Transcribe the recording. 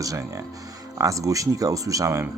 Uderzenie, a z głośnika usłyszałem.